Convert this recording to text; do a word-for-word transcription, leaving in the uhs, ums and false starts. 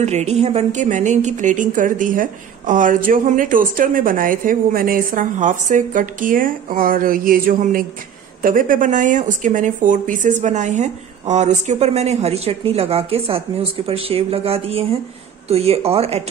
Ready है बनके। मैंने इनकी प्लेटिंग कर दी है और जो हमने टोस्टर में बनाए थे वो मैंने इस तरह हाफ से कट किए हैं और ये जो हमने तवे पे बनाए हैं उसके मैंने फोर पीसेस बनाए हैं और उसके ऊपर मैंने हरी चटनी लगा के साथ में उसके ऊपर सेव लगा दिए हैं, तो ये और।